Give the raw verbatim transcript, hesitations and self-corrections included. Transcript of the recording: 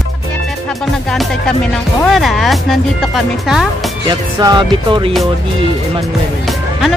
B F F, habang nag-aantay kami ng oras, nandito kami sa Piazza Vittorio di Emanuele. Ano?